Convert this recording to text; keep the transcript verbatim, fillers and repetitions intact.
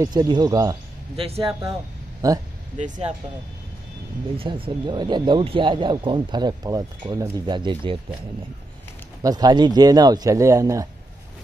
चली होगा। जैसे आप कहो। हाँ? जैसे आप कहो। जैसा समझो, अरे लौट के आ जाओ, कौन फर्क पड़ा, कौन अभी ज़्यादा देर तो है नहीं, बस खाली देना और चले आना।